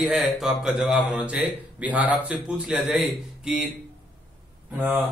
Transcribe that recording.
है, तो आपका जवाब होना चाहिए बिहार। आपसे पूछ लिया जाए कि